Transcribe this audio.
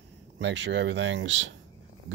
Make sure everything's